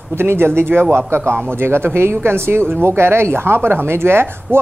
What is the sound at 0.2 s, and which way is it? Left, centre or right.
A woman's voice, right.